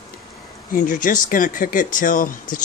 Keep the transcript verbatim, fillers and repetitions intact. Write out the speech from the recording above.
And you're just gonna cook it till the